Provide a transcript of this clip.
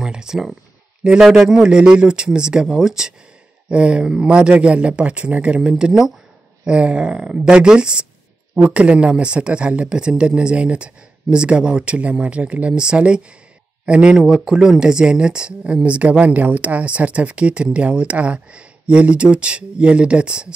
ማለት ነው። ሌላው ደግሞ ለሌሎች ምዝገባዎች ማድረግ ያለባችሁ ነገር ምንድን ነው? በግልጽ ውክልና መሰጠት አለበት። እንደነዚህ አይነት ምዝገባዎችን ለማድረግ ለምሳሌ እኔን ወክሎ እንደዚህ አይነት ምዝገባ እንዲያወጣ፣ ሰርተፍኬት እንዲያወጣ፣ የልጆች የልደት